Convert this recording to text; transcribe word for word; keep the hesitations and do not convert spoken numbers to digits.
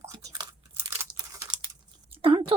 것 같아요. 일단 한쪽.